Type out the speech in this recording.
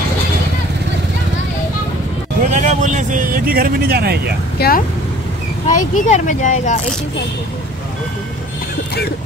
दो जगह बोलने से एक ही घर में नहीं जाना है क्या? क्या? हाँ, एक ही घर में जाएगा, एक ही साथ।